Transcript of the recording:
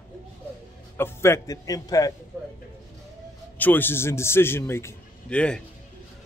Affect and impact choices and decision making. Yeah.